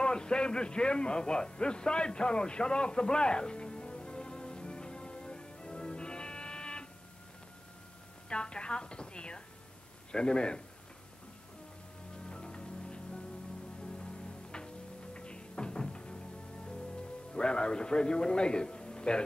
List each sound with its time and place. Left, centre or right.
0.0 s a sound: left
8.3 s a sound: left
10.1 s a man's voice: left
12.3 s music: left
15.1 s music: left
17.3 s a man's voice: left